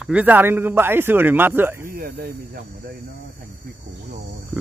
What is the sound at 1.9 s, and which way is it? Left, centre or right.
Speech, right.